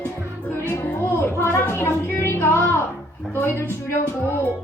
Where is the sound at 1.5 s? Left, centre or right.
Left.